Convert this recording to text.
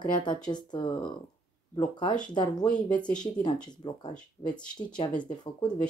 Creat acest blocaj, dar voi veți ieși din acest blocaj. Veți ști ce aveți de făcut, veți